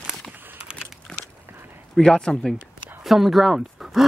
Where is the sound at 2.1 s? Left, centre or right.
Centre.